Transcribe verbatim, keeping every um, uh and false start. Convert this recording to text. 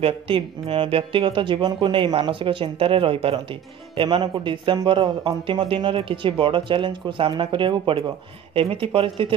ବ୍ୟକ୍ତି ବ୍ୟକ୍ତିଗତ ଜୀବନକୁ ନେଇ ମାନସିକ ଚିନ୍ତାରେ ରହିପାରନ୍ତି। ଏମାନଙ୍କୁ ଡିସେମ୍ବର ଅନ୍ତିମ ଦିନରେ କିଛି ବଡ଼ ଚ୍ୟାଲେଞ୍ଜକୁ ସାମ୍ନା କରିବାକୁ ପଡ଼ିବ। ଏମିତି ପରିସ୍ଥିତିରେ।